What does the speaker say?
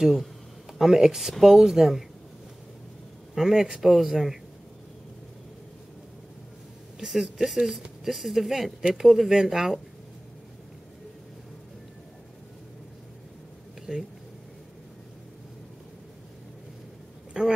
Do. I'm going to expose them. I'm going to expose them. This is the vent. They pull the vent out. See? All right.